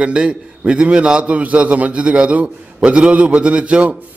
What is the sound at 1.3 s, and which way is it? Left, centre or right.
A man's voice, right.